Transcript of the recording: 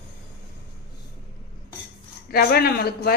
ரவை நம்மளுக்கு.